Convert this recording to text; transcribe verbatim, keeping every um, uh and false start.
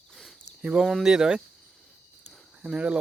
শিৱ মন্দিৰ হয়। এনেকৈ।